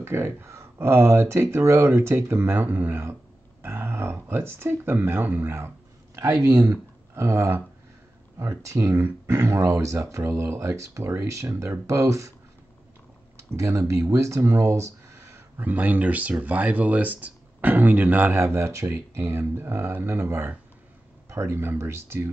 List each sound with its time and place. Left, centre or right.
0.0 s speech: right
6.1 s speech: right
6.7 s speech: right
13.4 s speech: right
15.6 s speech: right
18.4 s speech: right